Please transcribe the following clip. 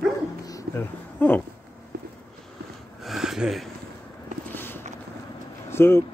And, oh. Okay. So.